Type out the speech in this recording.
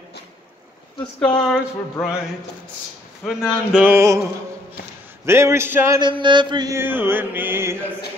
The stars were bright, Fernando. They were shining there for you and me.